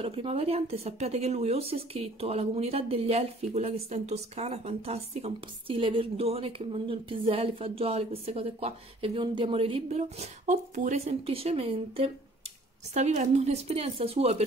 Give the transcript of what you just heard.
La prima variante, sappiate che lui o si è iscritto alla comunità degli elfi, quella che sta in Toscana, fantastica, un po' stile Verdone, che mangiano piselli, fagioli, queste cose qua, e vivono di amore libero, oppure semplicemente sta vivendo un'esperienza sua.